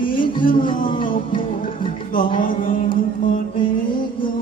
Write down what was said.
જ આપો કારણ મને.